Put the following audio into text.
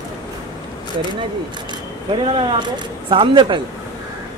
करीना जी, Kareena ma'am यहाँ पे सामने पहले।